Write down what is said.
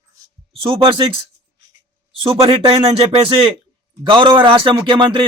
Super 6 super hit అయిందని చెప్పేసి గౌరవ రాష్ట్ర ముఖ్యమంత్రి.